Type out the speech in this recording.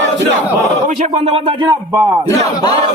অভিষেক বন্দ্যোপাধ্যায় জিন্দাবাদ।